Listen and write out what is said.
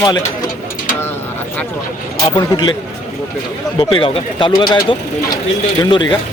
आले आपण कुठले? बोपेगाव का? तालुका काय तो? दिंडोरी का?